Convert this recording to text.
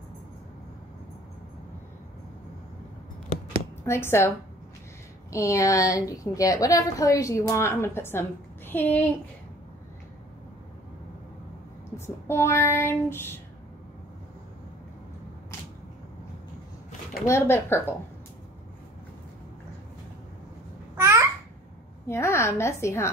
Like so. And you can get whatever colors you want. I'm going to put some pink and some orange, a little bit of purple. Yeah, messy, huh?